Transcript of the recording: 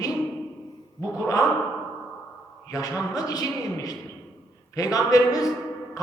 Din, bu Kur'an yaşanmak için inmiştir. Peygamberimiz